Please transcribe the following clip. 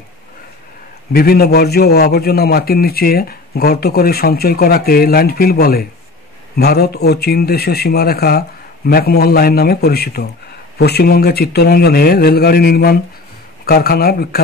বিভিন্ন বর্জ্য ও আবর্জনা মাটির নিচে গর্ত করে সঞ্চয় করাকে ল্যান্ডফিল বলে। ভারত ও চীন দেশের সীমারেখা ম্যাকমোহন লাইন নামে পরিচিত। পশ্চিমবঙ্গের চিত্তরঞ্জনে রেলগাড়ি নির্মাণ কারখানা বিখ্যাত।